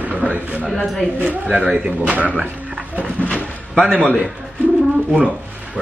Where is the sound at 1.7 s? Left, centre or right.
Right.